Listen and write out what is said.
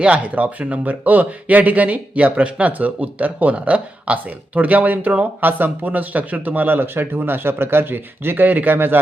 आहे. तर option number अ या ठिकाणी या प्रश्नाचं उत्तर होणार असेल. थोडक्यामध्ये मित्रांनो, हा संपूर्ण स्ट्रक्चर तुम्हाला लक्षात ठेवून अशा प्रकारचे जे काही रिकाम्या जागा.